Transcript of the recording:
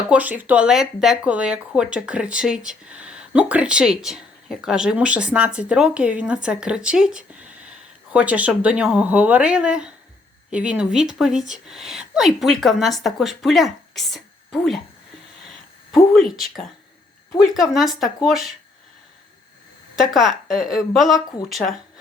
Також і в туалет деколи, як хоче, кричить. Ну, кричить. Я кажу, йому 16 років, він на це кричить. Хоче, щоб до нього говорили. І він у відповідь. Ну і пулька в нас також пуля. Кс, пуля. Пулічка. Пулька в нас також така балакуча.